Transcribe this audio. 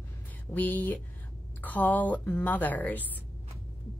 We call mothers.